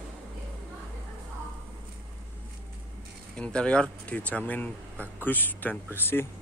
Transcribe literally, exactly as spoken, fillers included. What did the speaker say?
Interior dijamin bagus dan bersih.